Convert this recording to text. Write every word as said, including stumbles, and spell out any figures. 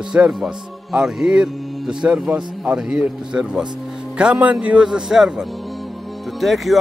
Serve us, are here to serve us, are here to serve us. Come and use a servant to take you.